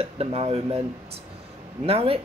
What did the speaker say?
At the moment. Know it?